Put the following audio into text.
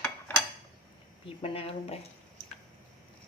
บีบมะนาวลงไป